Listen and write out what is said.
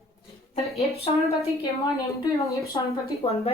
তাহলে এফ সমানুপাতিক M1 M2 এবং এফ সমানুপাতিক 1 বাই।